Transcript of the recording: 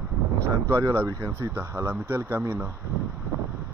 Un santuario a la Virgencita, a la mitad del camino.